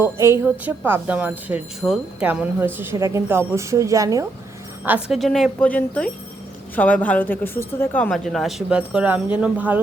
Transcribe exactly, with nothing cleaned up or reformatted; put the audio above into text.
তো এই হচ্ছে পাবদা মাছের ঝোল, কেমন হয়েছে সেটা কিন্তু অবশ্যই জানিও। আজকের জন্য এ পর্যন্তই। সবাই ভালো থেকো, সুস্থ থেকো, আমার জন্য আশীর্বাদ করো আমি যেন ভালো।